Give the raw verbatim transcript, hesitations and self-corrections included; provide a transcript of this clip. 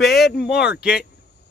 Bad market.